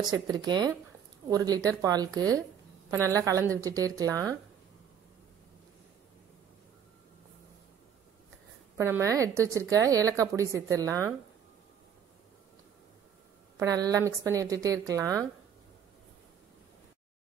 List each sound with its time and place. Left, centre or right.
0.3 s a woman's voice: centre
8.7 s a woman's voice: centre
13.6 s a woman's voice: centre